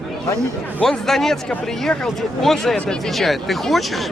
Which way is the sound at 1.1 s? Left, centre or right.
Centre.